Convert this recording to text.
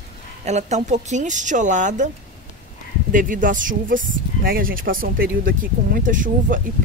Ela tá um pouquinho estiolada devido às chuvas, né? A gente passou um período aqui com muita chuva e